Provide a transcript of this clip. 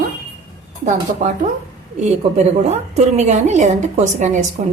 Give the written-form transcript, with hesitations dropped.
దాంతోపాటు ఈ కొబ్బరి కూడా తురిమి కానీ లేదంటే కోసి కానీ వేసుకోండి.